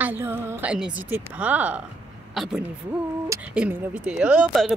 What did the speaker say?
Alors, n'hésitez pas, abonnez-vous, aimez nos vidéos.